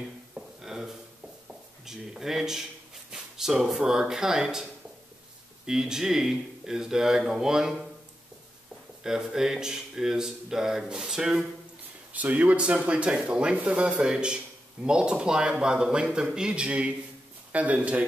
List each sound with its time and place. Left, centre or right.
0.0 s a sound: centre
1.5 s speech: centre
5.7 s speech: centre
9.0 s speech: centre
12.1 s speech: centre